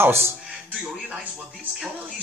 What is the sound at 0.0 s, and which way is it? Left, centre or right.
Speech, right.